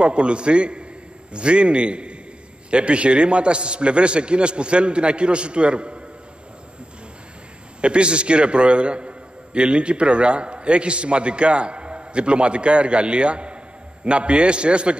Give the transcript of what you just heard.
Ακολουθεί δίνει επιχειρήματα στις πλευρές εκείνες που θέλουν την ακύρωση του έργου. Επίσης, κύριε Πρόεδρε, η ελληνική πλευρά έχει σημαντικά διπλωματικά εργαλεία να πιέσει έστω.